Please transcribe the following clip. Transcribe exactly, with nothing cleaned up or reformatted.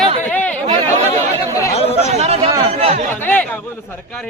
ಸರ್ಕಾರ.